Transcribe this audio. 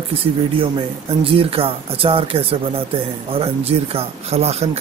किसी वीडियो में अंजीर का अचार कैसे बनाते हैं और अंजीर का खलाखन।